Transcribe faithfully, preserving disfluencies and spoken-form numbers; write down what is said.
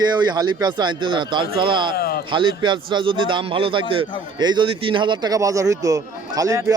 ওই হালি পেঁয়াজটা আনতে না, তাছাড়া হালির পেঁয়াজটা যদি দাম ভালো থাকতো, এই যদি তিন হাজার টাকা বাজার হইতো হালির পেঁয়াজ।